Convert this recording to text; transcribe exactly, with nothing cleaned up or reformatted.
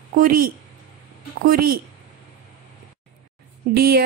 ಕುರಿ, ಕುರಿ. ಡಿಯರ್.